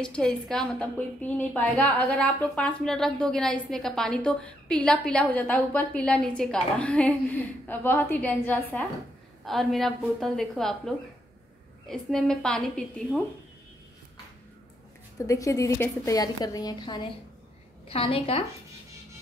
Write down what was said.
है इसका, मतलब कोई पी नहीं पाएगा। अगर आप लोग 5 मिनट रख दोगे ना इसमें का पानी तो पीला पीला हो जाता है, ऊपर पीला नीचे काला है। बहुत ही डेंजरस है। और मेरा बोतल देखो आप लोग, इसमें मैं पानी पीती हूँ। तो देखिए दीदी कैसे तैयारी कर रही हैं खाने का।